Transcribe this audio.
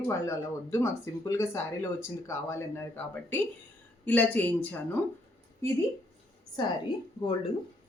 వాళ్ళు అలా వద్దు, మాకు సింపుల్గా శారీలో వచ్చింది కావాలన్నారు కాబట్టి ఇలా చేయించాను. ఇది శారీ గోల్డ్.